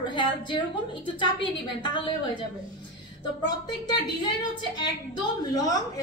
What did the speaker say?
Health যেরকম একটু চাপিয়ে নেবেন তাহলে হয়ে যাবে। তো প্রত্যেকটা ডিজাইন হচ্ছে একদম লং।